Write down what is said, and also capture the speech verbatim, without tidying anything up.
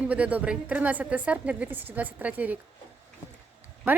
Буде добрий. тринадцяте серпня дві тисячі двадцять третій рік.